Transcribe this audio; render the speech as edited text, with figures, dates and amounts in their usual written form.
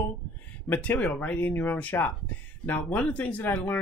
Material right in your own shop. Now, one of the things that I learned.